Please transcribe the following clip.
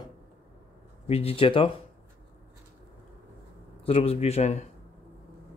Widzicie to? Zrób zbliżenie.